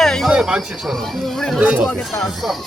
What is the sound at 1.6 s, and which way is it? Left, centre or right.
Speech, right.